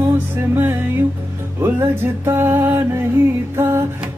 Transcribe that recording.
से मैं यूं उलझता नहीं था।